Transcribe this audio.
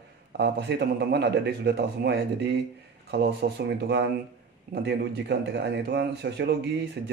Pasti teman-teman ada deh sudah tahu semua ya. Jadi kalau sosum itu kan nanti yang diujikan TKA-nya itu kan sosiologi,